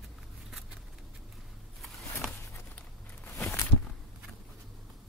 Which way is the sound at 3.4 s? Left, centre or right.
Left.